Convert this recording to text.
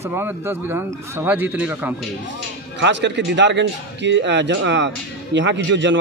सभा में 10 विधानसभा जीतने का काम करेगी। खास करके दीदारगंज की यहाँ की जो